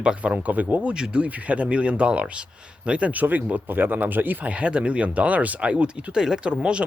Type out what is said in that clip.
Warunkowych: What would you do if you had $1 million? No i ten człowiek odpowiada nam, że if I had $1 million, I would. I tutaj lektor może